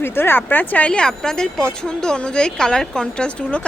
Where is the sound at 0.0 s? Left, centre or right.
Left.